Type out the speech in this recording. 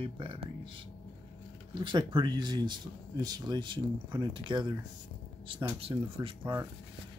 Batteries. It looks like pretty easy installation, putting it together. Snaps in the first part.